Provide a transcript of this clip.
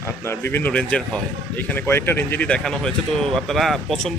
আপনার বিভিন্ন রেঞ্জের হয়। এখানে কয়েকটা রেঞ্জেরই দেখানো হয়েছে, তো আপনারা পছন্দ।